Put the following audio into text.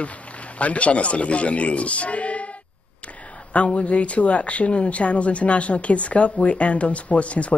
Channels Television News. And with the two action in the Channels International Kids Cup, we end on Sports News for